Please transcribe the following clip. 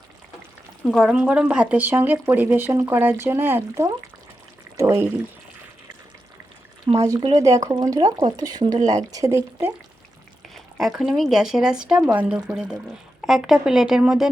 গরম গরম ভাতের সঙ্গে পরিবেশন করার জন্য একদম তৈরি। মাছগুলো দেখো বন্ধুরা, কত সুন্দর লাগছে দেখতে। এখন আমি গ্যাসের আঁচটা বন্ধ করে দেব। একটা প্লেটের মধ্যে।